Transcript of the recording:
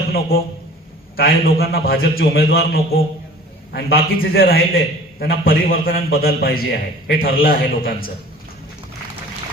नको, काही लोकांना भाजपचे उमेदवार नको आणि बाकीचे जे राहिले त्यांना परिवर्तन आणि बदल पाहिजे आहे, हे ठरलं आहे लोकांचं.